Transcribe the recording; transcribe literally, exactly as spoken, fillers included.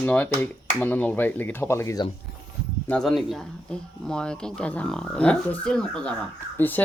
নহয়, পেহীক মানে নলবাৰীত লাগি থবা লাগি যাম, নাজান নেকি? এই মই কেনেকৈ যাম আৰু? গৈছিল, মোকো যাবা। পিছে।